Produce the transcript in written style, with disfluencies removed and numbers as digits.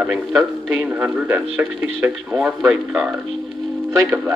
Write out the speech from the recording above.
Having 1,366 more freight cars. Think of that.